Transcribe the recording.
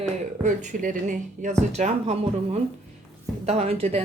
Ölçülerini yazacağım hamurumun. Daha önceden.